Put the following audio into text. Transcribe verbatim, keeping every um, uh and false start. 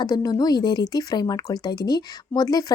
ಅದನ್ನು ಇದೇ ರೀತಿ ಫ್ರೈ ಮಾಡ್ಕೊಳ್ತಾ ಇದ್ದೀನಿ. ಮೊದಲೇ ಫ್ರೈ.